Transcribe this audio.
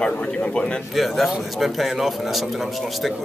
Hard work you've been putting in? Yeah, definitely. It's been paying off, and that's something I'm just going to stick with.